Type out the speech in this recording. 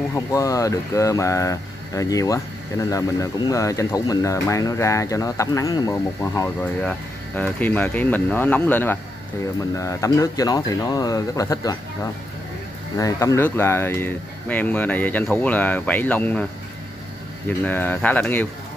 Không có được mà nhiều quá, cho nên là mình cũng tranh thủ mình mang nó ra cho nó tắm nắng một hồi rồi khi mà cái mình nó nóng lên các bạn thì mình tắm nước cho nó thì nó rất là thích rồi. Đó. Đây, tắm nước là mấy em này tranh thủ là vẫy lông, nhìn khá là đáng yêu.